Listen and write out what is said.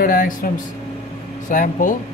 Angstrom sample.